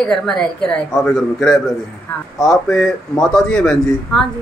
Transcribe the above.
घर में रह किराए। आप घर में किराए पर रह रहे हैं। हाँ। आप माता जी हैं बहन जी? हाँ जी।